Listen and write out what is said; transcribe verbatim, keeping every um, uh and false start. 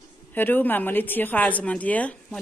هرو معمولی تیخ و عزماندیه.